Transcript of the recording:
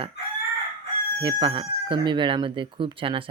हे पहा, कमी वेळामध्ये खूप छान असा.